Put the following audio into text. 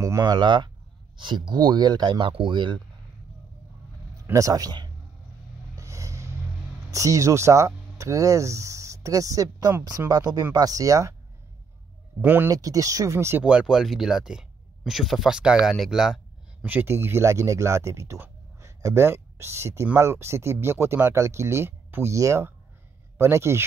Moman an la, se gwo rèl kay makorèl nan Savyen. Ti Izo sa, 13 septanm, si m pa twonpe m pase a, gon nèg ki te swiv misye pou al vide l atè. Misye fè fas kare a nèg la, misye te rive lage nèg la atè pito. Enben, se te mal, se te byen konte mal kalkile pou yè, pandan ke.